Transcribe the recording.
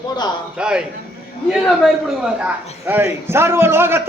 போடா. டேய். நீ என்ன மயிர் புடுங்க வர? டேய், சர்வ லோக.